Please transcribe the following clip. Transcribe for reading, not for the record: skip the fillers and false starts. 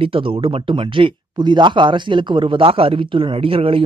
நடித்ததோடு மட்டுமன்றி புதிதாக அரசியலுக்கு வருவதாக அறிவித்துள்ள நடிகர்களையும்.